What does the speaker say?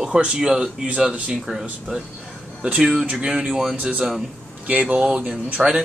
Of course, you use other synchros, but the two Dragunity ones is Gae Bolg and Trident.